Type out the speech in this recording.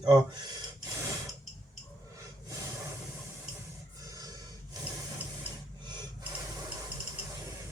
Og.